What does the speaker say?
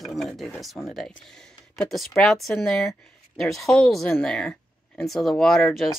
I'm going to do this one today. Put the sprouts in there. There's holes in there. And so the water just